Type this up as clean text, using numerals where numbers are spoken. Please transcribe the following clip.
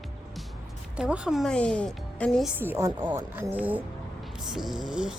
แต่ว่าทำไม อันนี้สีอ่อนๆ อันนี้ สี